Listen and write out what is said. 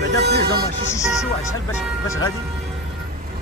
بعدا plus ou moins شي واحد شحال باش غادي.